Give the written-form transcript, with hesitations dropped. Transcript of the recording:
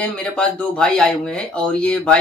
मेरे पास दो भाई आए हुए हैं और ये भाई।